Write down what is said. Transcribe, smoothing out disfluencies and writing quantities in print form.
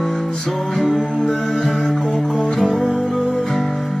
そんな心の。